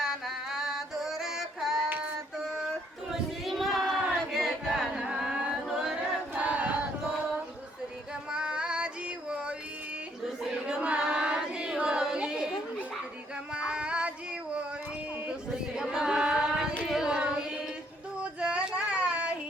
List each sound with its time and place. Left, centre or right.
0.0 s music: centre
2.0 s child singing: centre
3.1 s choir: centre
5.0 s carnatic music: centre
6.3 s choir: centre
8.3 s music: centre
10.4 s choir: centre
13.5 s a sound: centre
15.3 s chant: centre
16.9 s carnatic music: centre
18.2 s child singing: centre